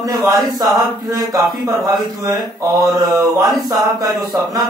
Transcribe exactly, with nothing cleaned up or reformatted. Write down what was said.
अपने वालिद साहब से काफी प्रभावित हुए और वालिद साहब का जो सपना।